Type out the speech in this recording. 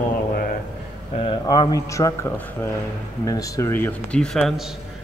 Army truck of Ministry of Defense.